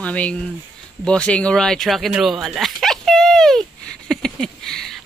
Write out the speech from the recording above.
Aming bossing right truck and roll.